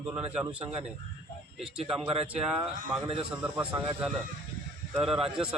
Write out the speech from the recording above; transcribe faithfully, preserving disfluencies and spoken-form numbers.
आंदोलनाच्या अनुषंगाने S T कामगाराच्या मागण्याच्या संदर्भात सांगायचं झालं तर राज्य.